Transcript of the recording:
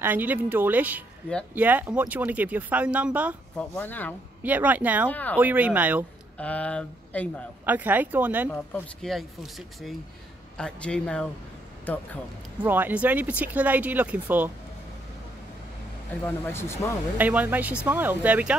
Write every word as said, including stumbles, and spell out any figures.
And you live in Dawlish? Yeah. Yeah, and what do you want to give? Your phone number? What, right now? Yeah, right now. Oh, or your no. Email? Um, email. Okay, go on then. Uh, bobski eight four six e at gmail dot com. Right, and is there any particular lady you're looking for? Anyone that makes you smile, really. Anyone that makes you smile. Yeah. There we go.